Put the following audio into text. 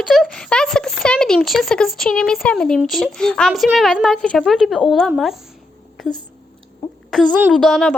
Ben sakız sevmediğim için, sakızı çiğnemeyi sevmediğim için Ahmet'ime verdim arkadaşlar. Böyle bir oğlan var. Kızın dudağına bak.